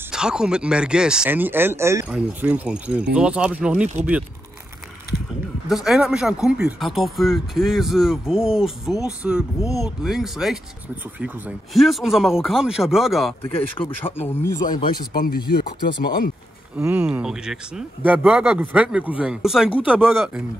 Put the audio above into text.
Taco mit Merguez. N-I-L-L. Eine 10 von 10. Sowas habe ich noch nie probiert. Das erinnert mich an Kumpir. Kartoffel, Käse, Wurst, Soße, Brot, links, rechts. Das ist mir zu viel, Cousin. Hier ist unser marokkanischer Burger. Digga, ich glaube, ich hatte noch nie so ein weiches Bun wie hier. Guck dir das mal an. OG Jackson. Der Burger gefällt mir, Cousin. Das ist ein guter Burger. In